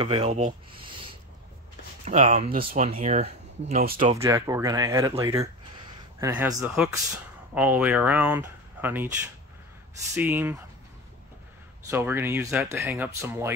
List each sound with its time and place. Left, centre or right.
0.0 s speech: right
2.0 s speech: right; by 9.1 s centre
10.1 s speech: centre
11.9 s speech: centre